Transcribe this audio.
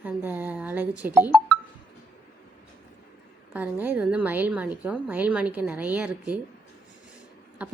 அந்த அழகு செடி பாருங்கள். இது வந்து மயில் மாணிக்கம். மயில் மாணிக்கம் நிறைய இருக்குது.